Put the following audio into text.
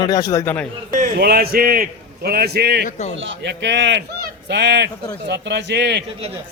अशी दाना आहे. 1600, 1651, 60, 1700.